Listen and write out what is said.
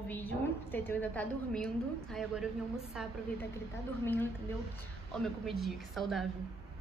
Vídeo, o Teteu ainda tá dormindo. Aí agora eu vim almoçar, aproveitar que ele tá dormindo, entendeu? Ó minha comidinha, que saudável.